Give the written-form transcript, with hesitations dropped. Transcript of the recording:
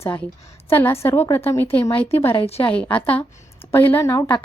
आहे. चला, सर्वप्रथम इथे माहिती भरायची आहे. आता पहिलं नाव टाकायचं.